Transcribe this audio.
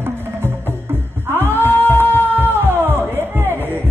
อ้าวเฮ้